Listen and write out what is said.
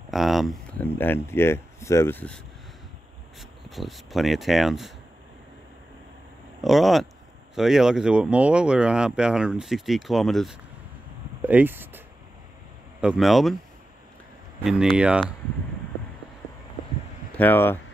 And yeah, services, plenty of towns. All right. So yeah, like I said, we're at Morwell. We're about 160 kilometres east of Melbourne in the power